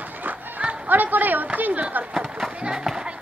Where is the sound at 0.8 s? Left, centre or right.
Right.